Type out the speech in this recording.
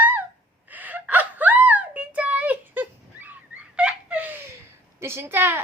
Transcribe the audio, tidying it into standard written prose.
ดีใจ เดี๋ยวฉันจะ